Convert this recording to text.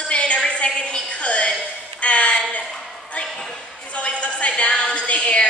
Every second he could, and like he was always upside down in the air.